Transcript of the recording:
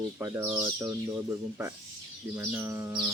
Pada tahun 2024, di mana.